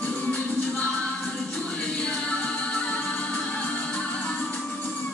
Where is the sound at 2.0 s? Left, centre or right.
Centre.